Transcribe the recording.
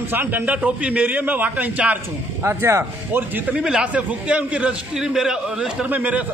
इंसान डंडा टोपी मेरी है, मैं वहाँ का इंचार्ज हूँ। अच्छा। और जितनी भी लाशें फूकते हैं उनकी रजिस्ट्री मेरे रजिस्टर में मेरे।